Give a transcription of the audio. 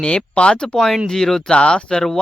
5.0चा सर्वात.